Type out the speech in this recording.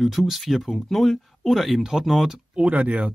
Bluetooth 4.0 oder eben HotKnot oder der